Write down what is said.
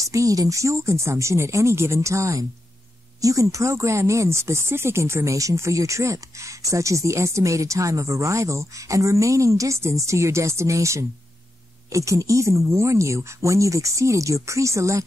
Speed and fuel consumption at any given time. You can program in specific information for your trip, such as the estimated time of arrival and remaining distance to your destination. It can even warn you when you've exceeded your pre-selected